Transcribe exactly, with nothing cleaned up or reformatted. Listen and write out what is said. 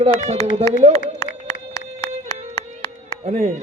સાથે વધાવી લો. અને.